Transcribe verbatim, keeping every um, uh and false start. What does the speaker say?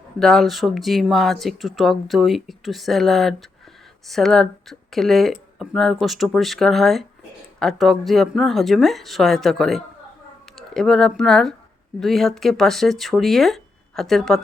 ডাল, সবজি, মাছ, একটু টক দই, একটু স্যালাড। স্যালাড খেলে আপনার কোষ্ঠ পরিষ্কার হয় আর টক দই আপনার হজমে সহায়তা করে। এবার আপনার দুই হাতকে পাশে ছড়িয়ে হাতের পাতা।